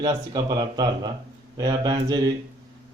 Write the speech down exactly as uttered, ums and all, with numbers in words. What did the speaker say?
Plastik aparatlarla veya benzeri.